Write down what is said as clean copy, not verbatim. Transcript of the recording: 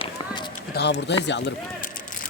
Daha buradayız ya, alırım.